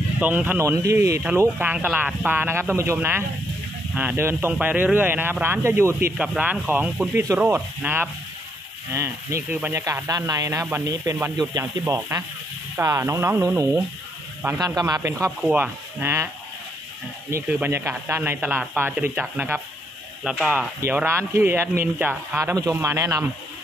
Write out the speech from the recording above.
ตรงถนนที่ทะลุกลางตลาดปลานะครับท่านผู้ชมนะ เดินตรงไปเรื่อยๆนะครับ ร้านจะอยู่ติดกับร้านของคุณพี่สุโรจน์นะครับ นี่คือบรรยากาศด้านในนะครับ วันนี้เป็นวันหยุดอย่างที่บอกนะ ก็น้องๆหนูๆ บางท่านก็มาเป็นครอบครัวนะฮะ นี่คือบรรยากาศด้านในตลาดปลาจตุจักรนะครับ แล้วก็เดี๋ยวร้านที่แอดมินจะพาท่านผู้ชมมาแนะนำ